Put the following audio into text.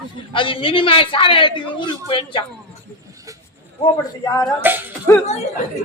அது மினிமா சாராயத்துக்கு ஊருக்கு போயிடுச்சான். கோபப்படுத்து யாரா?